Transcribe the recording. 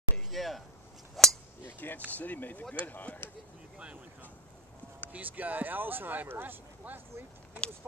Yeah. Yeah, Kansas City made the good hire. He's got Alzheimer's. Last week he was.